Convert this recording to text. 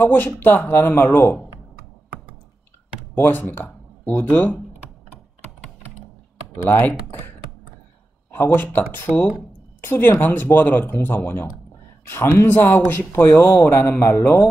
하고 싶다 라는 말로 뭐가 있습니까? Would like 하고 싶다. To 뒤에는 반드시 뭐가 들어가죠? 동사 원형. 감사하고 싶어요 라는 말로.